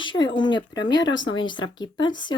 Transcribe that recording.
Dzisiaj u mnie premiera, znowienie zdrapki pensja.